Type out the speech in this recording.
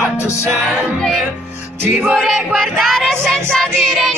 Fatto sempre, ti vorrei guardare senza dire.